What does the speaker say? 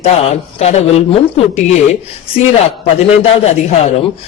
தான் கடவுள் முன்கூட்டியே சீராக் 15வது அதிகாரம்